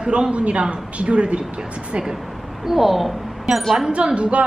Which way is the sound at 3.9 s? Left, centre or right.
Right.